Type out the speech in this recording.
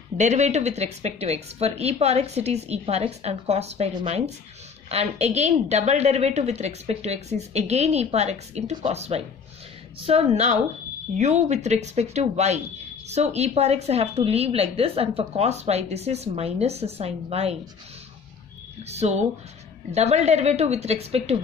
Derivative with respect to x. For e power x it is e power x and cos y remains. And again double derivative with respect to x is again e power x into cos y. So now u with respect to y. So e power x I have to leave like this, and for cos y this is minus sin y. So double derivative with respect to